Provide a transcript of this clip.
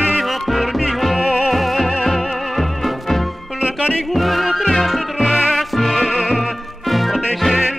En tourbillon. Le Canigou très haut se dresse pour protéger.